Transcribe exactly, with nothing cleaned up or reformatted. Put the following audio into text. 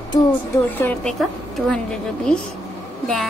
To दो सौ रुपये का, two hundred rupees. Then.